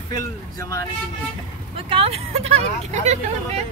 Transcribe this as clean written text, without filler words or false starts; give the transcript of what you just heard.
Fill जमाने के लिए। वो काम था इनके।